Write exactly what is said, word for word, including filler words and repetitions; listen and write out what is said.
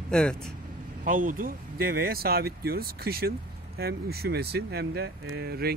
Evet. Havudu deveye sabitliyoruz. Kışın hem üşümesin hem de e, renk.